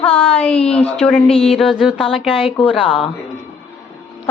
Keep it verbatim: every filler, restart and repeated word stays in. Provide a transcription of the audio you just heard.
Hi, చూడండి ఈరోజు తలకాయ కూర.